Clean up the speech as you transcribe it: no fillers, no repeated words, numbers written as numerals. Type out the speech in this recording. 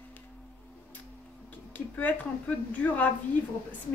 Qui peut être un peu dur à vivre.